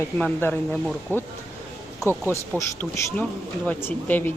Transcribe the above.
Мандарини муркот, кокос поштучно 29.